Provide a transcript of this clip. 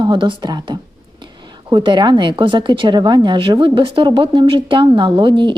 До страти. Хуторяни, козаки Череваня живуть безтурботним життям на лоні.